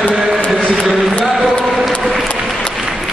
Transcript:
Del sincronizzato.